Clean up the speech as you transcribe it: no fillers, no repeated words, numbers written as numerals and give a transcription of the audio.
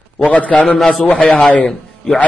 Waqad kaana annaasu waxay ahaayeen.